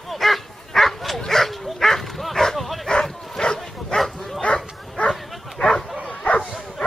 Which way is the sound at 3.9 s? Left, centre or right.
Centre.